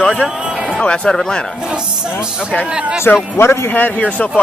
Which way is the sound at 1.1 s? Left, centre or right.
Centre.